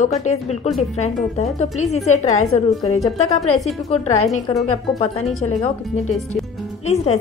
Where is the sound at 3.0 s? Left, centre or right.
Left.